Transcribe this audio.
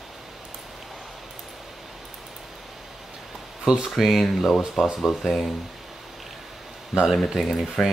Full screen, lowest possible thing, not limiting any frame.